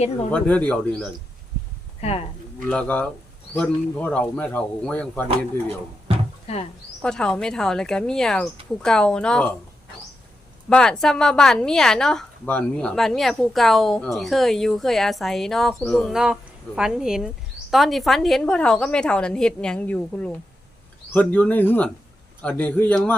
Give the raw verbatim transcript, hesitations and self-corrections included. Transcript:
ห็นบ่ วันเทื่อเดียวนี่เลย ค่ะ แล้วก็เพิ่นพ่อเราแม่เฒ่าผมก็ยังฟันเห็นทีเดียว ค่ะ พ่อเฒ่าแม่เฒ่าแล้วก็เมียผู้เก่าเนาะ เออ บ้านซ้ำว่าบ้านเมียเนาะ บ้านเมีย บ้านเมียผู้เก่า เออ ที่เคยอยู่เคยอาศัยเนาะคุณลุงเนาะ เออ ฝันเห็น ตอนที่ฝันเห็นพ่อเฒ่ากับแม่เฒ่านั้นเฮ็ดหยังอยู่คุณลุง เพิ่นอยู่ในเฮือน อันนี้คือยังมา